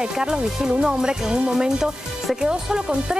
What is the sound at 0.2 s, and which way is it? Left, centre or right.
Speech, right.